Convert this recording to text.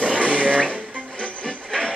Here.